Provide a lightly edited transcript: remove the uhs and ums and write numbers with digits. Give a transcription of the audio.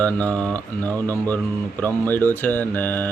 9 નંબરનો ક્રમ મળ્યો છે ને.